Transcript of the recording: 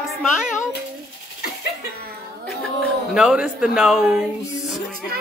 Smile. Notice the nose.